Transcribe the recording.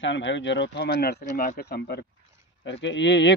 किसान भाइयों जरूरत हो मैं नर्सरी में आके संपर्क करके ये।